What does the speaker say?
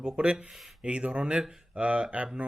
করে এই ধরনের।